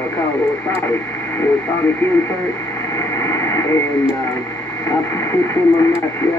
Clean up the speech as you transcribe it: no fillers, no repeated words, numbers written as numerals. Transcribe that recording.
Called orthotic inserts, and I put some of my.